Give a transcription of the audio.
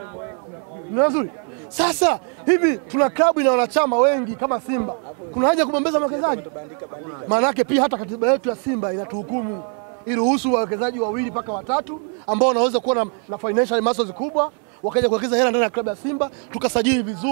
Ni nzuri. Sasa hivi tuna klabu ina wanachama wengi kama Simba, kuna haja ya kugombeza mwekezaji? Maana yake pia hata katiba yetu ya Simba inatuhukumu iruhusu wawekezaji wawili mpaka watatu ambao wanaweza kuwa na financial muscles kubwa, wakaja kuwekeza hela ndani ya klabu ya Simba, tukasajili vizuri.